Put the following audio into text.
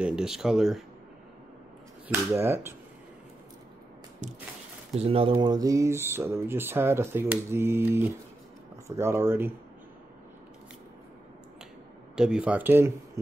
Didn't discolor through that. Here's another one of these that we just had. I think it was the, I forgot already, W510.